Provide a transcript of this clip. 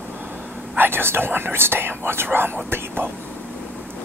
I just don't understand what's wrong with people.